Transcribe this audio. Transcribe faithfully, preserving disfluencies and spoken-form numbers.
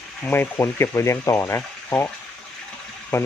ไม่ควรเก็บไว้เลี้ยงต่อนะ เพราะ มัน